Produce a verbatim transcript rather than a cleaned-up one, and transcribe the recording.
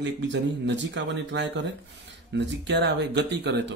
એકબીજાની નજીક આવવાની ટ્રાય કરે. નજીક ક્યારે આવે? ગતિ કરે તો.